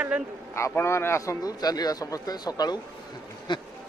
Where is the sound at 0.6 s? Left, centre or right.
Left.